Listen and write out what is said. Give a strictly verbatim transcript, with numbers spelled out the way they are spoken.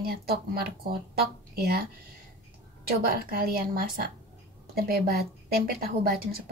Tok markotok ya. Coba kalian masak tempe tempe tahu bacem.